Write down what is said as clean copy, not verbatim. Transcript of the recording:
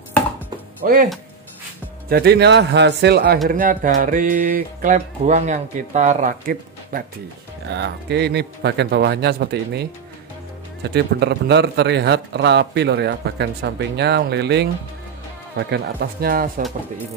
Oke, jadi inilah hasil akhirnya dari klep buang yang kita rakit tadi. Ya, oke, ini bagian bawahnya seperti ini. Jadi benar-benar terlihat rapi lur ya. Bagian sampingnya meliling, bagian atasnya seperti ini.